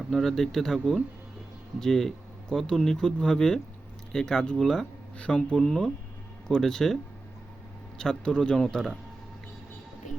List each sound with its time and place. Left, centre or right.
0.1 s speech: centre
5.1 s speech: centre